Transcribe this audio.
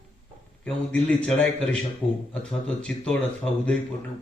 કે હું દિલ્હી ચડાઈ કરી શકું અથવા તો ચિત્તોડ અથવા ઉદયપુરને.